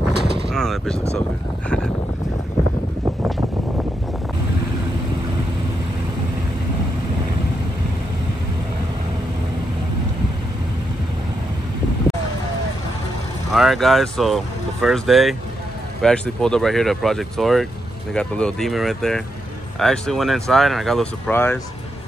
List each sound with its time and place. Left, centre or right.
0.1 s a sound: right
0.5 s speech: centre
13.5 s speech: centre